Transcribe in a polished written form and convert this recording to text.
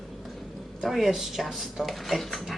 To jest ciasto Etna.